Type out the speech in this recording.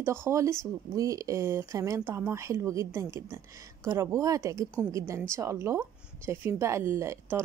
خالص، وكمان طعمها حلو جدا جدا. جربوها هتعجبكم جدا ان شاء الله. شايفين بقى الطرب.